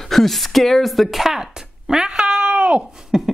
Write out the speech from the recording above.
Who scares the cat? Meow!